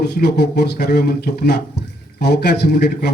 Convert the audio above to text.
కోర్సులు ఒక్కొక్క కోర్సుకు 60 మంది చొప్పున అవకాశం ఉండే.